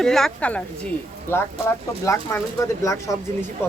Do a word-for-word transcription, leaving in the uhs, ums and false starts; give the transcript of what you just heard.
Black colour. জি, black colour তো black মানুষ বাদে ব্ল্যাক সব জিনিসই।